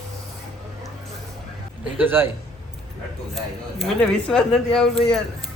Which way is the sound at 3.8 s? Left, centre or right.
Centre.